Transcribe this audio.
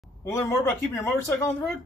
Want to learn more about keeping your motorcycle on the road?